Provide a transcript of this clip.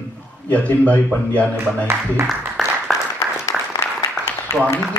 यतीन भाई पंड्या ने बनाई थी। स्वामी जी।